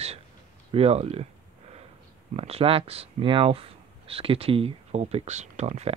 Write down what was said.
Riolu, Munchlax, Meowth, Skitty, Vulpix, Donphan.